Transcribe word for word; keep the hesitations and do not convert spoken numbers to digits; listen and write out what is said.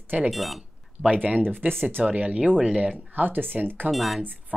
Telegram. By the end of this tutorial, you will learn how to send commands from